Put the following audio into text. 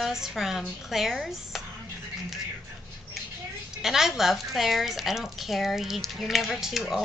From Claire's. And I love Claire's. I don't care. You're never too old.